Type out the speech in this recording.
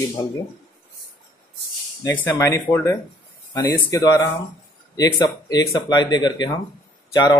Bhalke. Next है manifold है, यानी इसके द्वारा हम एक सप्लाई दे करके हम चार।